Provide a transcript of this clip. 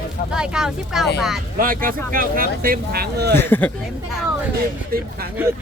199 บาท 199ครับ เต็มถังเลย เต็มถังเลย เต็มถังเลย